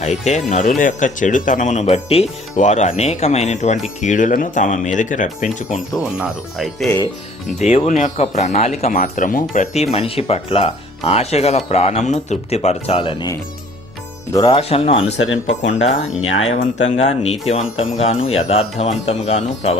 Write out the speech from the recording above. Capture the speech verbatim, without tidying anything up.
అయితే నరుల యొక్క చెడుతనమును బట్టి వారు అనేకమైనటువంటి కీడులను తమ మీదకి రప్పించుకుంటూ ఉన్నారు. అయితే దేవుని యొక్క ప్రణాళిక మాత్రము ప్రతి మనిషి పట్ల ఆశగల ప్రాణమును తృప్తిపరచాలని, దురాశలను అనుసరింపకుండా న్యాయవంతంగా, నీతివంతంగాను, యథార్థవంతంగాను ప్రవ.